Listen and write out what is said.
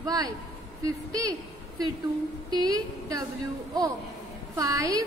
Y 50, फिर 2 TWO 5।